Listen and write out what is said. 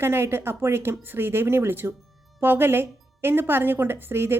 ായിട്ട് അപ്പോഴേക്കും ശ്രീദേവിനെ വിളിച്ചു. പോകല്ലേ എന്ന് പറഞ്ഞുകൊണ്ട് ശ്രീദേവ്.